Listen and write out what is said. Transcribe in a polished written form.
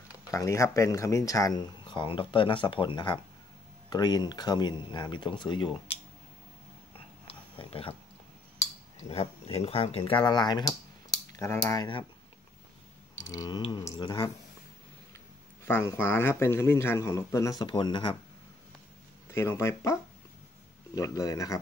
ฝั่งนี้ครับเป็นขมิ้นชันของดร.ณัฐพลนะครับ กรีนเคอร์มินนะมีตัวหนังสืออยู่ ไปครับ เห็นไหมครับเห็นการละลายไหมครับ การละลายนะครับ ดูนะครับ ฝั่งขวานะครับเป็นขมิ้นชันของดร.ณัฐพลนะครับ เทลงไปปั๊บ หยดเลยนะครับ